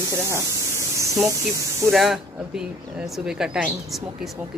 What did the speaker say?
रहा स्मोकी पूरा अभी सुबह का time smoky smoky.